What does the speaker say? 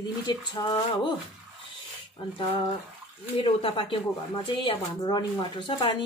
Limited छ हो। अन्त मेरो उता पाक्योङको घरमा चाहिँ अब हाम्रो रनिङ वाटर छ, पानी।